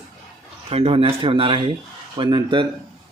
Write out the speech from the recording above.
थंड होण्यास ठेवणार आहे व नंतर.